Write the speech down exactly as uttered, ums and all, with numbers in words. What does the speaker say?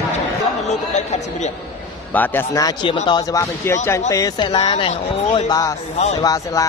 នៅលើទឹកដីខេត្តសៀមរាប បាទទស្សនាជាបន្តសេវាបញ្ជាចាញ់ទេសេឡានេះអូយបាទសេវាសេឡា។